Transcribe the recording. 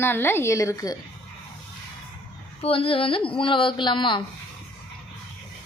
7 இருக்குது. இப்போ வந்து 3 வகுக்கலாமா?